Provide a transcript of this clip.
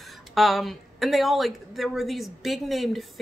And they all, like, there were these big named